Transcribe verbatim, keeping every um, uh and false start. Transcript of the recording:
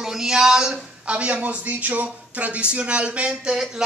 Kolonial, habíamos dicho tradicionalmente.